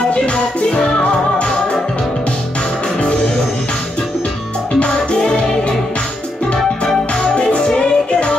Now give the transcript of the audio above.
You left behind. My day, let's take it.